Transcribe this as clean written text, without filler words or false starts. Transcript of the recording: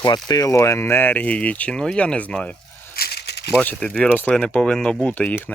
Хватило енергії, чи ну я не знаю. Бачите, дві рослини повинно бути, їх.